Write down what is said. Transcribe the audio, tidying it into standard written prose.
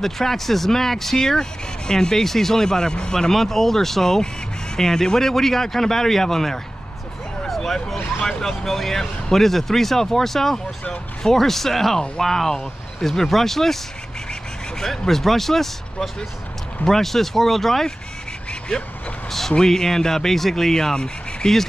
The Traxxas Maxx here, and basically it's only about a month old or so. And what do you got? Kind of battery you have on there? It's a 4S LiPo, 5,000 milliamp. What is it? 3 cell, 4 cell? 4 cell. 4 cell. Wow. Is it brushless? What's that? Is brushless? Brushless. Brushless four-wheel drive? Yep. Sweet. And basically, he just